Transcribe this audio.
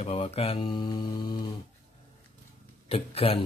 Bawakan Degan.